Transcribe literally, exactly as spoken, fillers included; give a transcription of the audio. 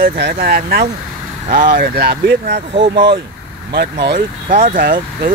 Cơ thể ta đang nóng à, là biết nó khô môi, mệt mỏi, khó thở, cử.